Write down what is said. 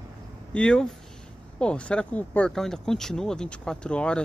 E eu, pô, será que o portão ainda continua 24 horas?